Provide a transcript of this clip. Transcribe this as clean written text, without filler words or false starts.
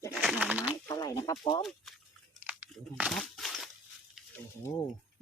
จะได้หน่อไม้เท่าไหร่นะครับผม ดูกันครับ โอ้โห